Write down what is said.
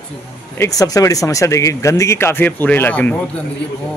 एक सबसे बड़ी समस्या देखिए, गंदगी काफ़ी है पूरे इलाके में। बहुत गंदगी।